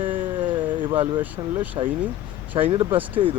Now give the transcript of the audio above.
ഇവാലുവേഷനിൽ ഷൈനിയുടെ best ചെയ്തു.